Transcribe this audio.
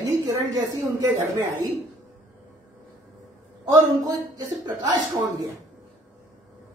किरण जैसी उनके घर में आई और उनको जैसे प्रकाश कौन गया।